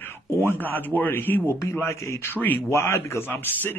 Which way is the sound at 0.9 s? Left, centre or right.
Left.